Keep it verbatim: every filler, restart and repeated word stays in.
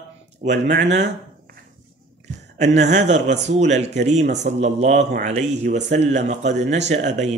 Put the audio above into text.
والمعنى أن هذا الرسول الكريم صلى الله عليه وسلم قد نشأ بين.